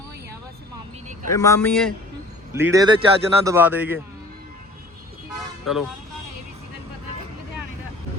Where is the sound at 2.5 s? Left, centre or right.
Centre.